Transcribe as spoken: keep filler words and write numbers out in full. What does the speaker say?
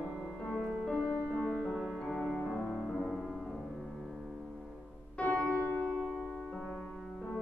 (no speech)